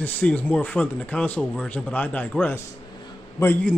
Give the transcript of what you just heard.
Just seems more fun than the console version, but I digress. But you